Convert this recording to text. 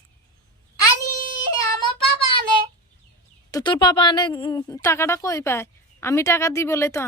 আরে আমার বাবা আনে। তো তোর পাপা আনে, টাকাটা কই পায়? আমি টাকা দিই বলে তো।